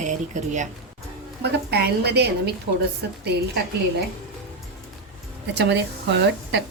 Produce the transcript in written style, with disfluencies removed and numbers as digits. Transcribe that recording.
तयारी करूया. बघा, पॅनमध्ये आहे ना मी थोडंसं तेल टाकलेलं आहे, त्याच्यामध्ये हळद.